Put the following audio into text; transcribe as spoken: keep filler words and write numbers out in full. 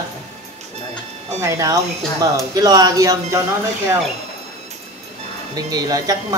Ông ngày nào ông cũng mở cái loa ghi âm cho nó nói theo. Mình nghĩ là chắc.